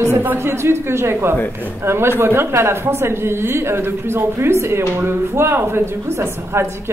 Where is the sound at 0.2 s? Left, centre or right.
Right.